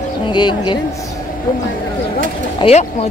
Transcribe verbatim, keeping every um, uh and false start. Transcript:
Nggih, nggih. Ayo mau.